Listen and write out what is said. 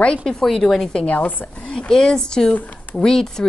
Right before you do anything else is to read through.